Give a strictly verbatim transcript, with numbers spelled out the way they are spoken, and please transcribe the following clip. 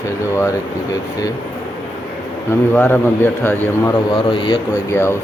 છે. જો આ રીતનું કંઈક છે. અમે વારામાં બેઠા છીએ, અમારો વારો એક વાગે આવશે.